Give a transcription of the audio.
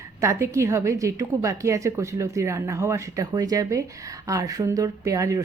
তাতে কি হবে, যেটুকু বাকি আছে কচুরলতি রান্না হওয়া সেটা হয়ে যাবে, আর সুন্দর পেঁয়াজ।